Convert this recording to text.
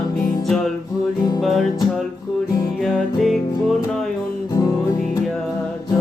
আমি জল ভরিবার ছল করিয়া দেখব নয়ন ভরিয়া।